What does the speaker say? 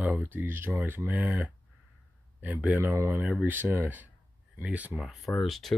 Love with these joints, man. And been on one ever since. And these are my first two.